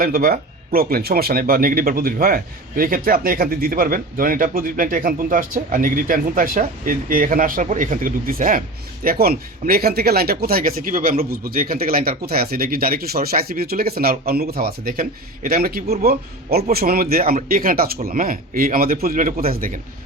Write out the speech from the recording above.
Line অথবা clock line, সমস্যা নেই, বা নেগেটিভ বা পজিটিভ। হ্যাঁ, তো এই ক্ষেত্রে আপনি এখান থেকে দিতে পারবেন। ধরেন এটা পজিটিভ লাইনটা এখান পর্যন্ত আসছে আর নেগেটিভ লাইন পর্যন্ত আসা, এখানে আসার পর এখান থেকে ডুব দিছে। হ্যাঁ, তো এখন আমরা এখান থেকে লাইনটা কোথায় গেছে কীভাবে আমরা বুঝবো যে এখান থেকে লাইনটা কোথায় আছে? এটা কি ডাইরেক্ট সরাসরি আইসিবিতে চলে গেছে না অন্য কোথাও আছে? দেখেন, এটা আমরা কি করবো, অল্প সময়ের মধ্যে আমরা এখানে টাচ করলাম। হ্যাঁ, এই আমাদের পজিটিভ লাইনটা কোথায় আছে দেখেন।